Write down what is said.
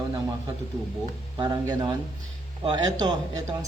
Ng mga katutubo. Parang ganon. O, eto ang